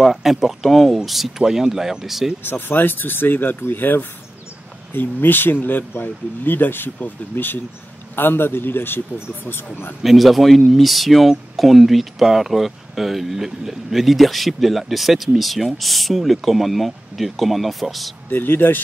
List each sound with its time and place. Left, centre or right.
0.0 s speech: centre
2.4 s speech: left
10.0 s speech: centre
18.3 s speech: left